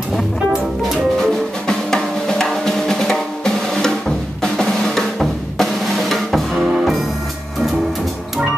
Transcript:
(no speech)